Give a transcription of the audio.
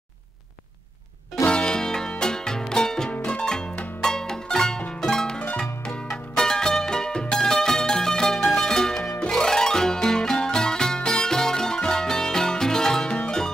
(no speech)